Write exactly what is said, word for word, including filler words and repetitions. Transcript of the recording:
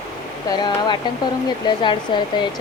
तर वाटण करून घेतलं जाडसर. तर याच्या.